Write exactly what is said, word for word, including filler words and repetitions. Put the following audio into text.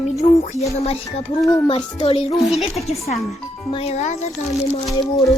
Мій друг, я за Марсіка порву, Марсі толі друг. Білі таке саме. Має лазер, там немає ворогів.